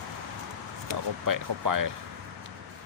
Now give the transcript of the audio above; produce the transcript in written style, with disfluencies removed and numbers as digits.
เราก็แปะเข้าไป